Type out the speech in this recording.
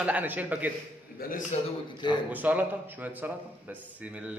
لا أنا شايل باكيت. ده لسه دوب تاني. وسلطة، شوية سلطة بس من.